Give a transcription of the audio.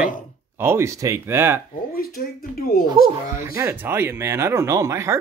Always take that. Always take the duels, guys. I gotta tell you, man, I don't know. My heart.